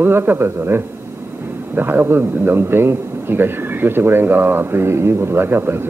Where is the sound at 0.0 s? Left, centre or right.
Right.